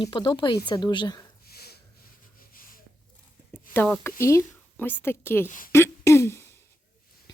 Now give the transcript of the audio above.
Мені подобається дуже. Так, і ось такий.